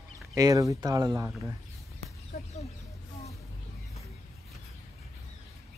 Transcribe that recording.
ए रवि ताला लाग रहा है।